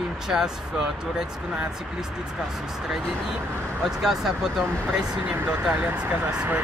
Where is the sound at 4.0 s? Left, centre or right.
Centre.